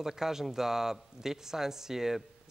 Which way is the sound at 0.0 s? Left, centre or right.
Centre.